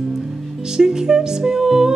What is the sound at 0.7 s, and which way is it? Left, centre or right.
Music, right.